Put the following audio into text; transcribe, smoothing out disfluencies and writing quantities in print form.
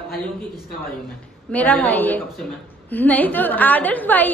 भाइयों की किसका भाई हूँ मैं? मेरा भाई है। कब से मैं? नहीं तो आदर्श भाई।